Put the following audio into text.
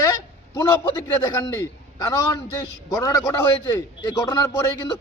কোনো প্রতিক্রিয়া দেখাননি। কারণ যে ঘটনাটা ঘটা হয়েছে, এই ঘটনার পরেই কিন্তু।